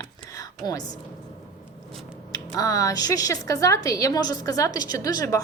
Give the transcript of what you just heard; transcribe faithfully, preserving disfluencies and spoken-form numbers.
Ось. А, що ще сказати? Я можу сказати, що дуже багато.